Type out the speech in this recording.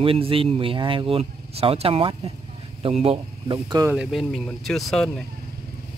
Nguyên zin 12V 600W nhé. Đồng bộ, động cơ lại bên mình còn chưa sơn này.